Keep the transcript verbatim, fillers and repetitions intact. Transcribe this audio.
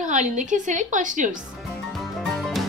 Halinde keserek başlıyoruz.